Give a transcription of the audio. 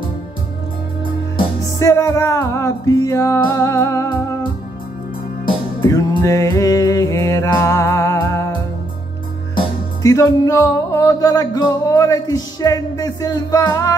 Se la rabbia più nera ti do nodo alla gola e ti scende selvaggia.